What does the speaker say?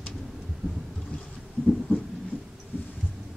(no speech)